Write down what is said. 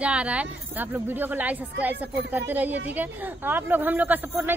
आ रहा है तो आप लोग वीडियो को like subscribe support करते रहिए, ठीक है। आप लोग हम लोग का सपोर्ट नहीं।